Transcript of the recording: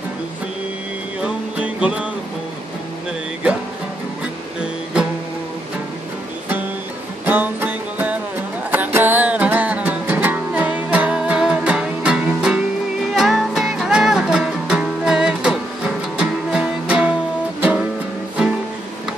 The sea, I'm single out for the wind they go, the wind they go, blowing to the sea. I'm single out.